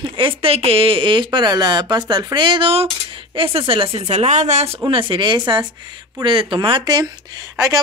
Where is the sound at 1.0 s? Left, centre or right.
Right.